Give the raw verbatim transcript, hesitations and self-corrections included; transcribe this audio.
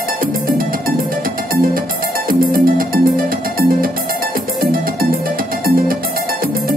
(no speech)